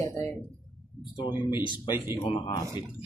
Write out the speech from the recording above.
Yata yan. Gusto ko yung may spike yung kumakapit.